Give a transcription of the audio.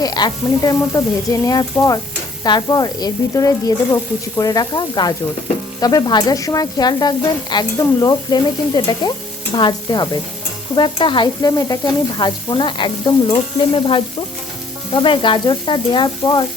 1 মিনিটের মতো ভেজে নেওয়ার পর তারপর এর ভিতরে দিয়ে দেবো কুচি করে রাখা গাজর। তবে ভাজার সময় খেয়াল রাখবেন, একদম লো ফ্লেমে কিন্তু এটাকে ভাজতে হবে। খুব একটা হাই ফ্লেমে এটাকে আমি ভাজবো না, একদম লো ফ্লেমে ভাজবো। তবে গাজরটা দেওয়ার পর